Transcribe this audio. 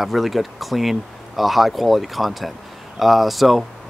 Have really good, clean, high quality content. So.